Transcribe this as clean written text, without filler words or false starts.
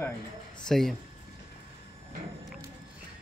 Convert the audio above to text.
सही है।